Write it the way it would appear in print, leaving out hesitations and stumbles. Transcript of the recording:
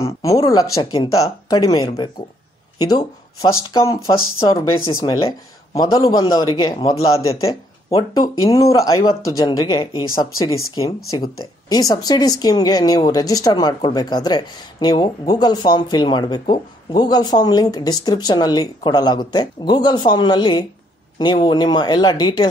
3 ಲಕ್ಷಕ್ಕಿಂತ ಕಡಿಮೆ ಇರಬೇಕು. ಇದು first come first serve basis ಮೇಲೆ ಮೊದಲು ಬಂದವರಿಗೆ ಮೊದಲ ಆದ್ಯತೆ. ಒಟ್ಟು 250 ಜನರಿಗೆ ಈ ಸಬ್ಸಿಡಿ ಸ್ಕೀಮ್ ಸಿಗುತ್ತೆ. ಈ ಸಬ್ಸಿಡಿ ಸ್ಕೀಮ್ಗೆ ನೀವು ರಿಜಿಸ್ಟರ್ ಮಾಡ್ಕೊಳ್ಬೇಕಾದ್ರೆ ನೀವು Google form fill ಮಾಡಬೇಕು. Google form link description ಅಲ್ಲಿ ಕೊಡಲಾಗುತ್ತೆ. ಗೂಗಲ್ ಫಾರ್ಮ್ನಲ್ಲಿ ನೀವು ನಿಮ್ಮ ಎಲ್ಲ ಡೀಟೇಲ್ಸ್.